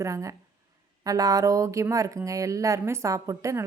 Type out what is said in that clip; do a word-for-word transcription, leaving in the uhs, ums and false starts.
நல்லா ஆரோக்கியமாக இருக்குங்க. எல்லாருமே சாப்பிட்டு நல்லா.